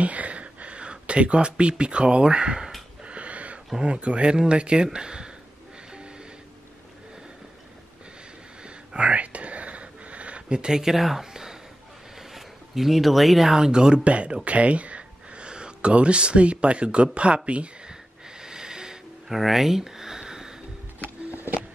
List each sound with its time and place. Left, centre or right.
0.0 s speech: right
3.0 s wheeze: right
3.8 s speech: right
8.6 s whispering: right; by 11.5 s centre
12.2 s speech: centre; by 17.6 s right
18.4 s music: centre
19.3 s a sound: centre